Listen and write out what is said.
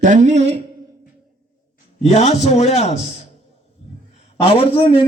त्यांनी या सोहळ्यास आवर्जून.